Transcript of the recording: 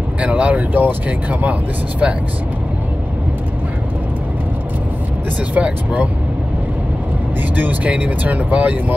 And a lot of the dogs can't come out. This is facts. This is facts, bro. These dudes can't even turn the volume up.